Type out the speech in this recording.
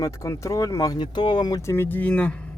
Контроль, магнітола мультимедійна.